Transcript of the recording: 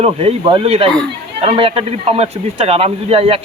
হেই ভয়ের লোকে তাই নেই। কারণ ভাই একটা ট্রিপ পাবো 120 টাকা, আর আমি যদি এক